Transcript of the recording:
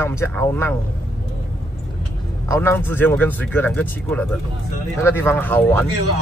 我们去凹浪。凹浪之前，我跟水哥两个去过了的，那个地方好玩。